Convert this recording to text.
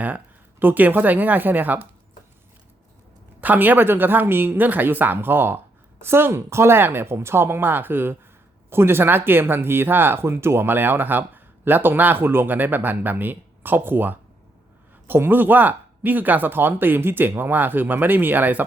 ฮะตัวเกมเข้าใจง่ายๆแค่นี้ครับ ทำอย่างนี้ไปจนกระทั่งมีเงื่อนไขอยู่ 3 ข้อ ซึ่งข้อแรกเนี่ยผมชอบมากๆ คือ คุณจะชนะเกมทันทีถ้าคุณจั่วมาแล้วนะครับ และตรงหน้าคุณรวมกันได้แบบนี้ ครอบครัว ผมรู้สึกว่านี่คือการสะท้อนธีมที่เจ๋งมากๆ คือมันไม่ได้มีอะไรซับ